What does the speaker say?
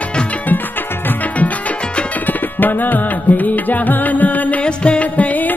منا کہ جہانا نیست تئی